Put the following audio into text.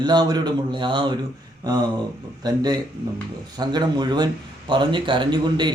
എല്ലാവരോടുമുള്ള ആ ഒരു തന്റെ സങ്കടം മുഴുവൻ പറഞ്ഞ് കരഞ്ഞുകൊണ്ടേ.